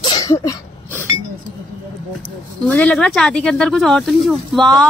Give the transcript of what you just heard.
मुझे लग रहा है चांदी के अंदर कुछ और तो नहीं। वाह।